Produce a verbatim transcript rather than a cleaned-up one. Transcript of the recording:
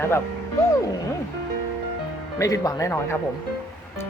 แบบ ไม่ผิดหวังแน่นอนครับผม